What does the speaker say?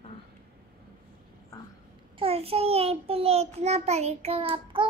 थोड़ा सा यहीं पे लेटना पड़ेगा आपको।